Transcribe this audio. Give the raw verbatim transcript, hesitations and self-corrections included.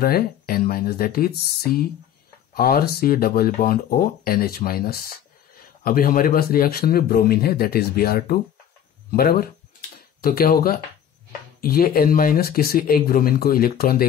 रहा है N minus, that is C R C double bond O N H minus. अभी हमारे पास reaction में ब्रोमीन है, that is B R two, बराबर। तो क्या होगा, ये एन माइनस किसी एक ब्रोमीन को इलेक्ट्रॉन देगा।